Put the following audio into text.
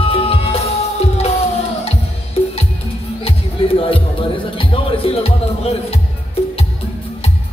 Qué chiflido ahí, compadre. Es aquí, no, hombre, sí, las manos las mujeres.